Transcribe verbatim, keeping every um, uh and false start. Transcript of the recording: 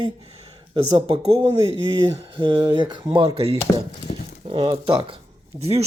Запакований і е, як марка їхня. Е, так, дві.